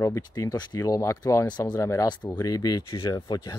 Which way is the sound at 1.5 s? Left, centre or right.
Left.